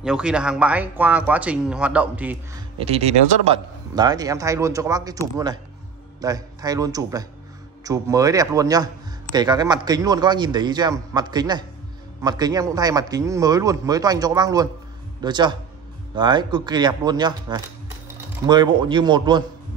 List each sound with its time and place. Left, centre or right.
0.0 s speech: centre
2.8 s a man's voice: centre
6.2 s a man's voice: centre